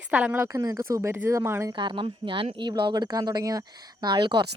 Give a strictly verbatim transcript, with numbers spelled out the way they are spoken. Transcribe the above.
സ്ഥലങ്ങളൊക്കെ നിങ്ങൾക്ക് സുപരിചിതമാണ്. കാരണം ഞാൻ ഈ വ്ളോഗ് എടുക്കാൻ തുടങ്ങിയ നാളിൽ കുറച്ച്.